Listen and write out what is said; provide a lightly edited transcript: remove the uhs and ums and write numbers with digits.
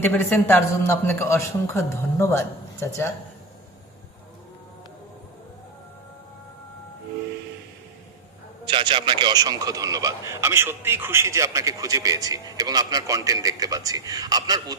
পেরেছেন, তার জন্য আপনাকে অসংখ্য ধন্যবাদ চাচা। চাচা, আপনাকে অসংখ্য ধন্যবাদ। আমি সত্যিই খুশি যে আপনাকে খুঁজে পেয়েছি এবং আপনার কন্টেন্ট দেখতে পাচ্ছি। আপনার।